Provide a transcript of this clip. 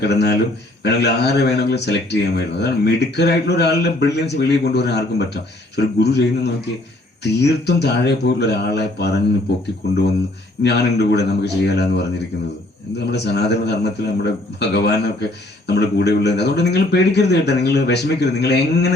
കിടന്നാലും വേണമെങ്കിൽ ആരെ വേണമെങ്കിലും സെലക്ട് ചെയ്യാമായിരുന്നു. അതാണ് മിടുക്കരായിട്ടുള്ള ഒരാളുടെ ബ്രില്യൻസ് വെളിയിൽ കൊണ്ടുവരാൻ ആർക്കും പറ്റാം. പക്ഷെ ഒരു ഗുരു ചെയ്യുന്ന നോക്കി തീർത്തും താഴെ പോയിട്ടുള്ള ഒരാളെ പറഞ്ഞ് പൊക്കി കൊണ്ടുവന്ന് ഞാനുണ്ട് കൂടെ നമുക്ക് ചെയ്യാലെന്ന് പറഞ്ഞിരിക്കുന്നത്. എന്ത് നമ്മുടെ സനാതന ധർമ്മത്തിൽ നമ്മുടെ ഭഗവാനൊക്കെ നമ്മുടെ കൂടെ ഉള്ളത്. അതുകൊണ്ട് നിങ്ങൾ പേടിക്കരുത് കേട്ടോ, നിങ്ങൾ വിഷമിക്കരുത്. നിങ്ങൾ എങ്ങനെ